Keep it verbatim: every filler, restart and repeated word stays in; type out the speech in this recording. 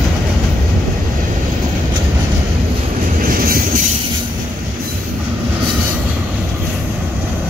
(no speech)